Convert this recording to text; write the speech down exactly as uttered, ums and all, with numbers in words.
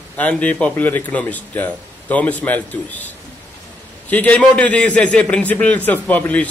And the popular economist uh, Thomas Malthus. He came out with his essay, Principles of Population.